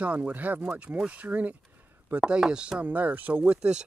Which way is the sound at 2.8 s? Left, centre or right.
Right.